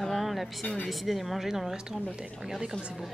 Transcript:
Avant la piscine, on a décidé d'aller manger dans le restaurant de l'hôtel. Regardez comme c'est beau.